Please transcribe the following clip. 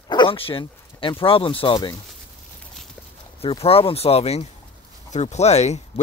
Function, and problem solving. Through problem solving, through play.